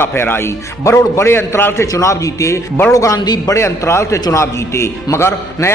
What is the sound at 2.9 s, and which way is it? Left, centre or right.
Speech, left.